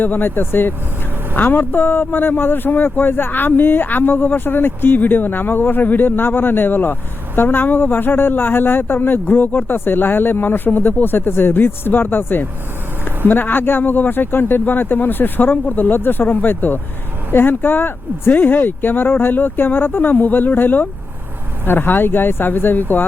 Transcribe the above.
বানাইতেছে। আমার তো মানে মাঝের সময় কয় যে আমি আমাগো ভাষাটা কি ভিডিও বানাই, আমাগো ভাষায় ভিডিও না বানাই নাই বলো। তার মানে আমাগো ভাষাটা লাহে লাহে তার মানে গ্রো করতেছে, লাহে লাহে মানুষের মধ্যে পৌঁছাইতেছে, রিচ বাড়তাছে। মানে আগে আমাগো ভাষায় কন্টেন্ট বানাইতে মানুষের শরম করতো, লজ্জা শরম পাইতো। এখানকার যেই হেই ক্যামেরা উঠাইলো, ক্যামেরা তো না মোবাইল উঠাইলো, আর হাই গাইস আবি যাবি কোয়া।